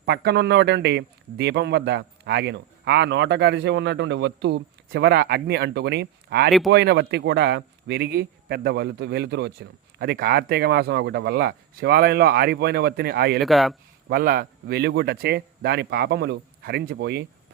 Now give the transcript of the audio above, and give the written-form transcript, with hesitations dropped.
పక్కనున్నటువంటి దీపం వద్ద ఆగెను. ఆ నోట కరిచి ఉన్నటువంటి వత్తు చివర అగ్ని అంటుకుని ఆరిపోయిన వత్తి కూడా విరిగి పెద్ద వెలుతురు వచ్చెను. అది కార్తీక మాసం ఒకటి వల్ల శివాలయంలో ఆరిపోయిన వత్తిని ఆ ఎలుక వల్ల వెలుగుటచే దాని పాపములు హరించిపోయి.